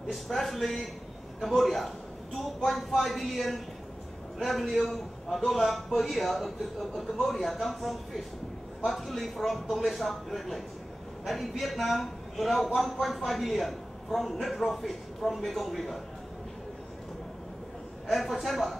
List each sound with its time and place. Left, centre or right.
0.1 s speech: centre
18.0 s speech: centre